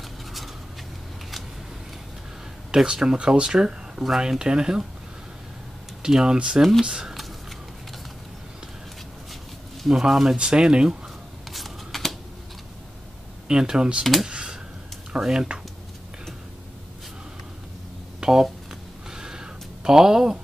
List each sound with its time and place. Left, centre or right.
2.7 s speech: centre
6.0 s speech: centre
9.8 s speech: centre
11.5 s a sound: centre
13.5 s speech: centre
14.2 s a sound: right
15.1 s speech: centre
18.2 s speech: centre
19.0 s a sound: centre